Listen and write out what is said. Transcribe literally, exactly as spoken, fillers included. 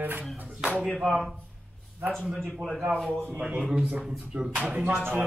Powie Wam, na czym będzie polegało i wytłumaczy.